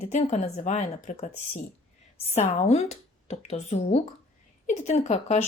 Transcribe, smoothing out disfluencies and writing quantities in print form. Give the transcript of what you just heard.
Дитинка називає, наприклад, C. Sound, тобто звук, і дитинка каже.